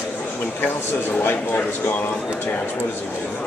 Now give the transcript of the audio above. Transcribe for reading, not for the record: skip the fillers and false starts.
When Cal says a light bulb has gone on for Terrence, what does he mean?